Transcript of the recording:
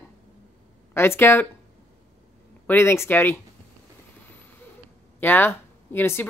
Right, Scout? What do you think, Scouty? Yeah? You gonna super